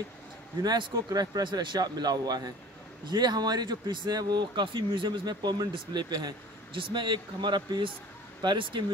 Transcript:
UNESCO craft prize Russia मिला हुआ है। ये हमारी जो पीस हैं वो काफ़ी म्यूज़ियम्स में परमानेंट डिस्प्ले पे हैं, जिसमें एक हमारा पीस पेरिस के।